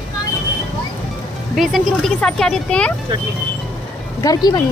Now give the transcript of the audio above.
बेसन की रोटी के साथ क्या देते हैं? चटनी। घर की बनी।